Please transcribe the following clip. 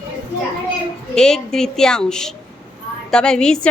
એક દ્વિતીયાંશ. તમે 20.